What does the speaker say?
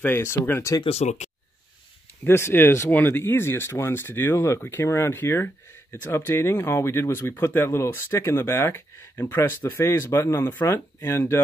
Phase. So we're going to take this little... This is one of the easiest ones to do. Look, we came around here. It's updating. All we did was we put that little stick in the back and pressed the phase button on the front, and